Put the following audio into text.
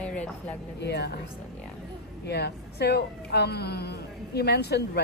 Red flag na dun sa person. Yeah. Yeah. So, you mentioned